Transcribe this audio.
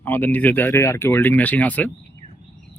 আমাদের নিজেদের আর কি ওয়েল্ডিং মেশিন আছে।